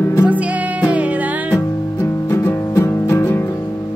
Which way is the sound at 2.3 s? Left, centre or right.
Left.